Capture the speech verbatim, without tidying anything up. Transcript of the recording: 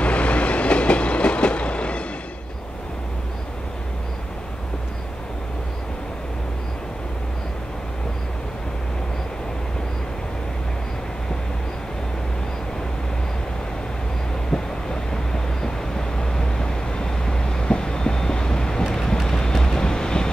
(no speech)